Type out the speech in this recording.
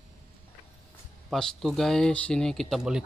Lepas tu guys, ini kita boleh